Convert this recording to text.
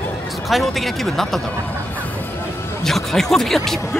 ちょっと開放的な気分になったんだろうな。いや、開放的な気分。